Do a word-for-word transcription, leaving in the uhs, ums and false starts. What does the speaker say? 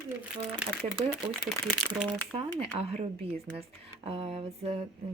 В А Т Б ось такі круасани "Агробізнес" з.